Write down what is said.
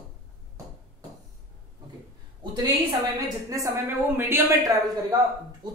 Okay, उतने ही समय में जितने समय में वो मीडियम में ट्रेवल करेगा।